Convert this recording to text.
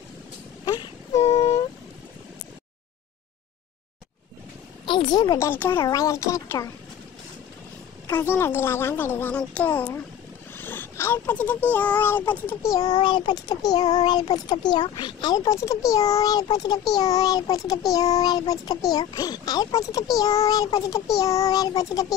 El Jugo del Toro, Wild Tractor. Cocina de la Ganza de Venom 2. El Pochito Pío, El Pochito Pío, El Pochito Pío, El Pochito Pío, El Pochito Pío, El Pochito Pío, El Pochito Pío, El Pochito Pío, El Pochito Pío, El Pochito Pío.